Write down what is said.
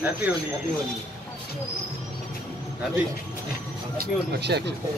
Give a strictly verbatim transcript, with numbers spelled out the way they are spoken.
Happy Holi. Happy Holi. Happy Holi. Akshay.